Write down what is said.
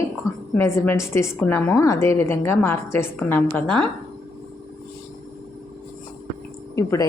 Measurements తీసుకున్నామో అదే విధంగా మార్క్ చేసుకున్నాం కదా. ఇప్పుడు.